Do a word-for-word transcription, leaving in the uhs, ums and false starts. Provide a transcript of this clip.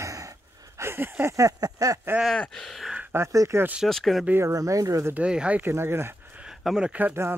I think that's just gonna be a remainder of the day hiking. I'm gonna, I'm gonna cut down.